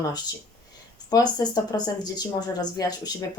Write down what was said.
W Polsce 100% dzieci może rozwijać u siebie.